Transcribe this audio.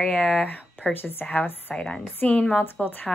Purchased a house sight unseen multiple times.